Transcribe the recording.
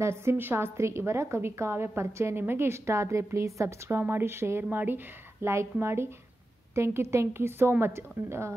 ನರಸಿಂಹಶಾಸ್ತ್ರಿ ಇವರ ಕವಿಕಾವ್ಯ ಪರಿಚಯ ನಿಮಗೆ ಇಷ್ಟ ಆದರೆ ಪ್ಲೀಸ್ ಸಬ್ಸ್ಕ್ರೈಬ್ ಮಾಡಿ, ಶೇರ್ ಮಾಡಿ, ಲೈಕ್ ಮಾಡಿ. Thank you so much.